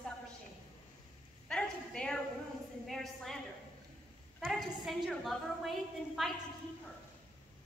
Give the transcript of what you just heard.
Suffer shame. Better to bear wounds than bear slander. Better to send your lover away than fight to keep her.